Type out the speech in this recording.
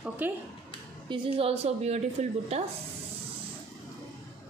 Okay, this is also beautiful buttas.